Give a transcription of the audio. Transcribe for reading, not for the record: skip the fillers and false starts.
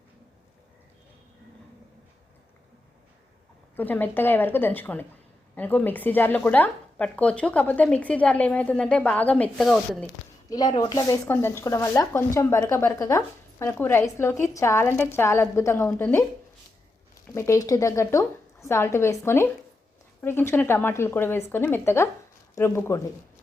కొంచెం మెత్తగా అయ్యే వరకు దంచుకోండి. మనకు మిక్సీ జార్లో కూడా పట్టుకోవచ్చు, కాకపోతే మిక్సీ జార్లో ఏమవుతుందంటే బాగా మెత్తగా అవుతుంది. ఇలా రోట్లో వేసుకొని దంచుకోవడం వల్ల కొంచెం బరక బరకగా మనకు రైస్లోకి చాలా అంటే చాలా అద్భుతంగా ఉంటుంది. మీ టేస్ట్ తగ్గట్టు సాల్ట్ వేసుకొని ఉడికించుకున్న టమాటాలు కూడా వేసుకొని మెత్తగా రుబ్బుకోండి.